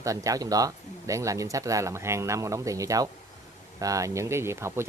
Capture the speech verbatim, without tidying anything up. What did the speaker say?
Tên cháu trong đó để làm danh sách ra là hàng năm con đóng tiền cho cháu. À, những cái việc học của.